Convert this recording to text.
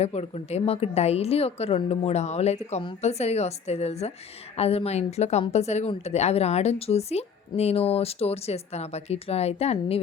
పడుకుంటే మాకు డైలీ ఒక 2, 3 ఆవులైతే కంపల్సరీగా వస్తాయి తెలుసా? అది మా ఇంట్లో కంపల్సరీగా ఉంటది. అవి రావడం చూసి నేను స్టోర్ చేస్తాను. ఆ బకెట్లో అయితే అన్నీ.